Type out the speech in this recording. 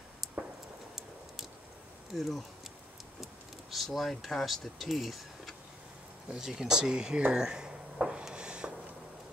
It'll slide past the teeth, as you can see here.